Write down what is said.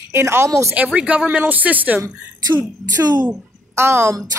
In almost every governmental system to